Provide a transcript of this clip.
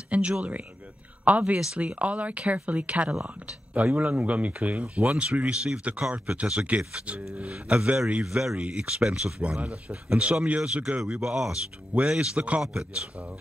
And jewelry. Obviously, all are carefully catalogued. Once we received a carpet as a gift, a very, very expensive one. And some years ago we were asked, where is the carpet?